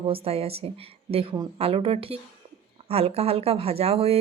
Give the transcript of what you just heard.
অবস্থায় আছে। দেখুন, আলুটা ঠিক হালকা হালকা ভাজা হয়ে।